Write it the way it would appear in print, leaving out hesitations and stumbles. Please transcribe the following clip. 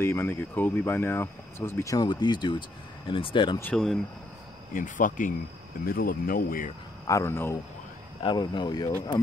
My nigga Kobe by now. I'm supposed to be chilling with these dudes, and instead I'm chilling in fucking the middle of nowhere. I don't know, yo.